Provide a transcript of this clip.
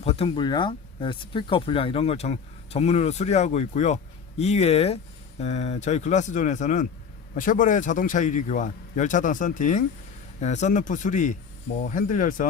버튼 불량, 스피커 불량 이런 걸 전문으로 수리하고 있고요. 이외에 저희 글라스존에서는 쉐보레 자동차 유리 교환, 열차단 썬팅, 썬루프 수리, 뭐 핸들 열선.